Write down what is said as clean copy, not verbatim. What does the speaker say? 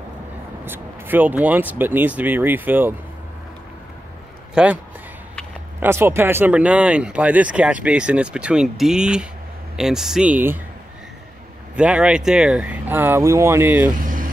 It's filled once, but needs to be refilled. Okay. Asphalt patch number 9 by this catch basin. It's between D and C. That right there, we want to